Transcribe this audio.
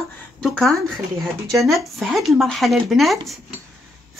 دوكا نخليها بجانب. في هذه المرحلة البنات.